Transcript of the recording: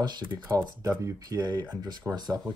Should be called WPA underscore.